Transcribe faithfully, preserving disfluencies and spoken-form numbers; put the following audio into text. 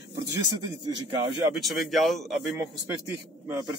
Protože se teď říká, že aby člověk dělal, aby mohl uspět v těch